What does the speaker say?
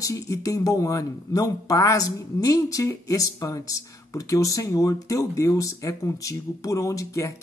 E tem bom ânimo, não pasme, nem te espantes, porque o Senhor teu Deus é contigo por onde quer.